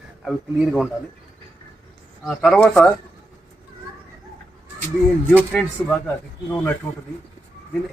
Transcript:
అవి క్లియర్గా ఉండాలి. ఆ తర్వాత ఇది న్యూట్రియంట్స్ బాగా అధికంగా ఉన్నటువంటిది. దీన్ని.